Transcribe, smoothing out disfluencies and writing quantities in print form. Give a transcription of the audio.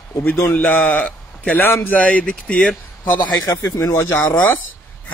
وبدون لا كلام زايد كتير، هذا حيخفف من وجع الراس.